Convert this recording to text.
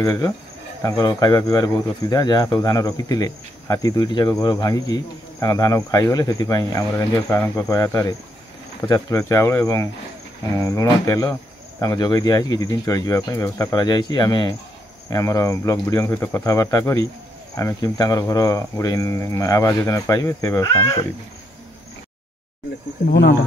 ତାଙ୍କର ଖାଇବା ପିଇବାରେ ବହୁତ ଅସୁବିଧା। ଯାହା ସବୁ ଧାନ ରଖିଥିଲେ, ହାତୀ ଦୁଇଟି ଯାକ ଘର ଭାଙ୍ଗିକି ତାଙ୍କ ଧାନକୁ ଖାଇଗଲେ। ସେଥିପାଇଁ ଆମର ରେଞ୍ଜର ସାର୍ଙ୍କ ସହାୟତାରେ 50 କିଲୋ ଚାଉଳ ଏବଂ ଲୁଣ, ତେଲ ତାଙ୍କୁ ଯୋଗାଇ ଦିଆହେଇଛି। କିଛି ଦିନ ଚଳିଯିବା ପାଇଁ ବ୍ୟବସ୍ଥା କରାଯାଇଛି। ଆମେ ଆମର ବ୍ଲକ ବିଡ଼ିଓଙ୍କ ସହିତ କଥାବାର୍ତ୍ତା କରି ଆମେ କେମିତି ତାଙ୍କର ଘର ଗୋଟେ ଆବାସ ଯୋଜନା ପାଇବେ, ସେ ବ୍ୟବସ୍ଥା ଆମେ କରିବୁ।